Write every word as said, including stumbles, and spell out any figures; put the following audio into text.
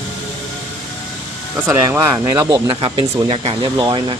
ก็แสดงว่าในระบบนะครับเป็นสูญญากาศเรียบร้อยนะ